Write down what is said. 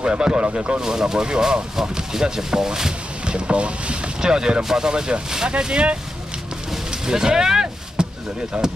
过来，莫阁有人加考虑，若无去啊，吼，真正穿帮啊，穿帮啊！最后一个200，创欲食？来开钱，开钱。这是你的。